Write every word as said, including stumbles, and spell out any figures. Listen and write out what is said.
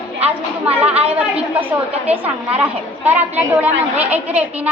आज मी तुम्हाला I working कसं होतं ते सांगणार आहे. तर आपल्या डोळ्यामध्ये एक रेटिना.